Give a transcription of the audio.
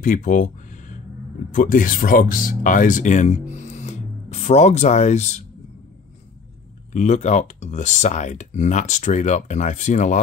People put these frog's eyes in. Frog's eyes look out the side, not straight up. And I've seen a lot